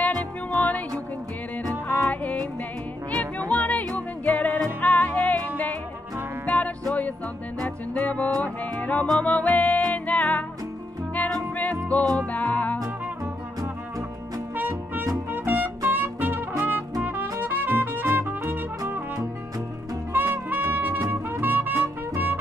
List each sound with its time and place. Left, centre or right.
0.0 s music: left
2.0 s music: left
6.4 s music: left
12.0 s music: right
12.3 s music: left
14.5 s music: right
17.0 s trumpet: right
20.1 s music: right
20.7 s trumpet: right
21.7 s music: right